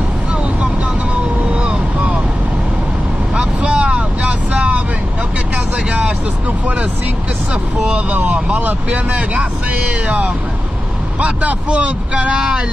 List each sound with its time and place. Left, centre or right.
3.3 s boat: right
8.1 s speech: right
10.0 s speech: right